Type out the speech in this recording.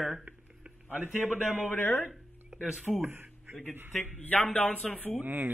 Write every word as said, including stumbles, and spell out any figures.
On the table them over there, there's food. You can take yam down some food. Mm.